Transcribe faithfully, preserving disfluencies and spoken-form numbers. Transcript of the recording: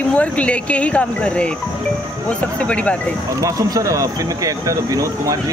Team work लेके ही काम कर रहे हैं, वो सबसे बड़ी बात है। और मासूम सर, फिल्म के एक्टर विनोद कुमार जी।